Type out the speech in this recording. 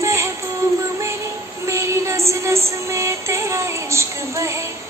महबूब मेरी, मेरी नस नस में तेरा इश्क बहे।